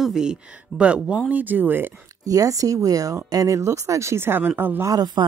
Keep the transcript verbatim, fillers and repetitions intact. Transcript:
Movie, but won't he do it? Yes, he will. And it looks like she's having a lot of fun.